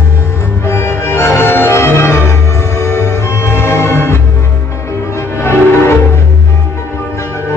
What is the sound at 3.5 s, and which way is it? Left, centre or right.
Music, left.